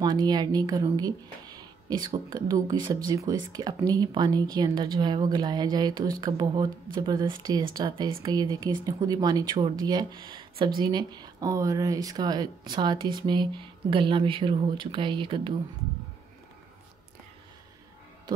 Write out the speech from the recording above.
पानी ऐड नहीं करूँगी। इसको कद्दू की सब्ज़ी को इसके अपने ही पानी के अंदर जो है वो गलाया जाए तो इसका बहुत ज़बरदस्त टेस्ट आता है इसका। ये देखिए, इसने खुद ही पानी छोड़ दिया है सब्ज़ी ने और इसका साथ ही इसमें गलना भी शुरू हो चुका है ये कद्दू। तो।